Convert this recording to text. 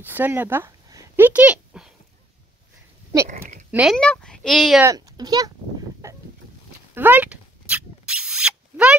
Seule là-bas. Vicky! Mais non! Et viens. Volt! Volt!